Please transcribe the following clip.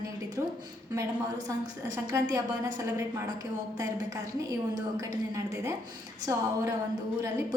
ನೀಡಿದರು. ಮೇಡಮ್ ಅವರು ಸಂಕ್ರಾಂತಿ ಹಬ್ಬನ ಸೆಲೆಬ್ರೇಟ್ ಮಾಡೋಕ್ಕೆ ಹೋಗ್ತಾ ಇರಬೇಕಾದ್ರೆ ಈ ಒಂದು ಘಟನೆ ನಡೆದಿದೆ. ಸೊ ಅವರ ಒಂದು ಊರಲ್ಲಿ.